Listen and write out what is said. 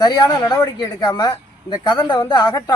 சரியான நடவடிக்கை எடுக்காம இந்த கதண்டை வந்து அகற்ற.